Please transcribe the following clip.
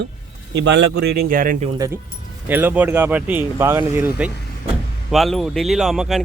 ఈ బండ్లకు reading guarantee ఉండదు. ఎల్లో బోర్డు కాబట్టి బాగానే తిరుగుతాయి. వాళ్ళు ఢిల్లీలో అమ్మకానికి.